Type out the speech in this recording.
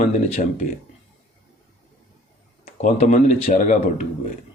మందిని చంపి కొంతమందిని చెరగా పట్టుకుపోయి.